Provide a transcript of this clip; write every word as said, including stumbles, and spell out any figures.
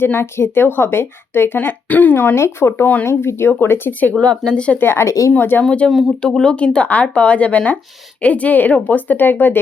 যে না, খেতেও হবে। তো এখানে অনেক ফটো, অনেক ভিডিও করেছি, সেগুলো আপনাদের সাথে। আর এই মজা মজার মুহূর্তগুলোও কিন্তু আর পাওয়া যাবে না। এই যে এর অবস্থাটা একবার।